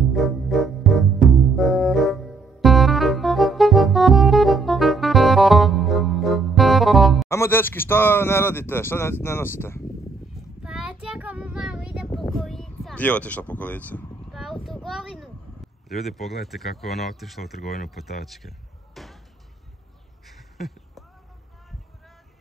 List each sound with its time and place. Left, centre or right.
0.1 s music: centre
7.2 s speech: centre
10.6 s child singing: centre
19.0 s basketball bounce: centre
20.2 s a sound: centre